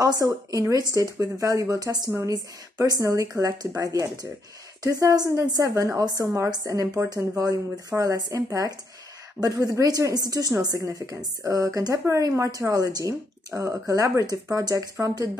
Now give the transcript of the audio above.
Also enriched it with valuable testimonies personally collected by the editor. 2007 also marks an important volume with far less impact, but with greater institutional significance. Contemporary Martyrology, a collaborative project prompted